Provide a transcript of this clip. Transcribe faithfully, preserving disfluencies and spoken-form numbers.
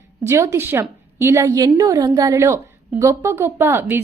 జ్యోతిష్యం ఇలా ఎన్నో రంగాలలో గొప్ప గొప్ప.